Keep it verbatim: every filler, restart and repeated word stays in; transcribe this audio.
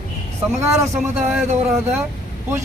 ಸಮಗಾರ ಸಮುದಾಯದವರಾದ. ಪೂಜ್ಯ.